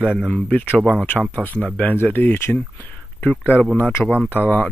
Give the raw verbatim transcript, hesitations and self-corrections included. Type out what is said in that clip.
Bir çobanın çantasına benzediği için Türkler buna çoban.